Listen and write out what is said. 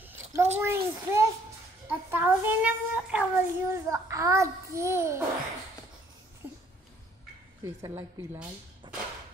But when I press 1,000 of them, I will use all this. You said like Bilal.